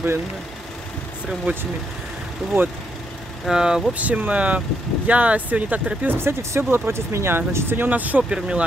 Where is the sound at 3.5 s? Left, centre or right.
Centre.